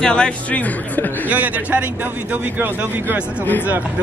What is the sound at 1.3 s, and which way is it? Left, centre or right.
Speech, centre.